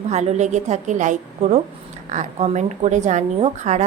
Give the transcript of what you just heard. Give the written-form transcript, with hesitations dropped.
ভালো লেগে থাকে লাইক করো আর কমেন্ট করে জানিও। খারাপ।